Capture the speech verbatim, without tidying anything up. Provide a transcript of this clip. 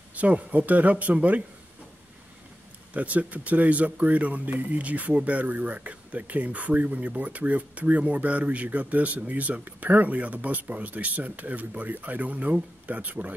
So, hope that helps somebody. That's it for today's upgrade on the E G four battery rack that came free when you bought three, of, three or more batteries. You got this, and these are apparently are the bus bars they sent to everybody. I don't know. That's what I